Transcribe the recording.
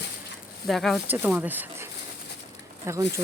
দেখা হচ্ছে তোমাদের সাথে। এখন।